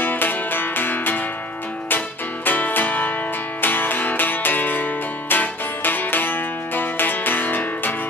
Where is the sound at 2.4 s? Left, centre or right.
Left.